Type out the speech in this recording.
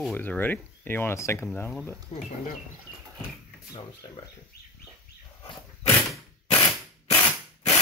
Oh, is it ready? You want to sink them down a little bit? We'll find out. No, I'm gonna stand back here.